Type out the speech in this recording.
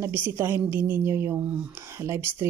Bisitahin din ninyo yung live stream.